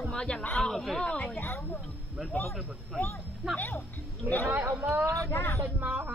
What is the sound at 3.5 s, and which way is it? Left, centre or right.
Music, left.